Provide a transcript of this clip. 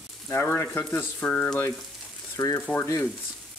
Now we're going to cook this for like 3 or 4 dudes.